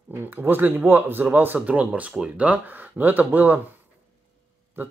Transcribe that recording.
Возле него взрывался дрон морской, да, но это было.